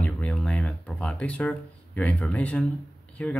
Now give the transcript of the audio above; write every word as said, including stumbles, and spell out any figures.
Your real name and profile picture, your information. Here you're